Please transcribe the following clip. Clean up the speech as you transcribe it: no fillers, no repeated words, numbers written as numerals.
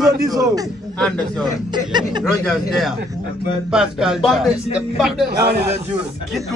Anderson, Rogers there, Pascal, Baddest, the baddest. Juice.